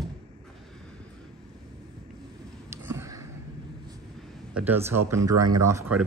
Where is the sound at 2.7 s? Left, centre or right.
Centre.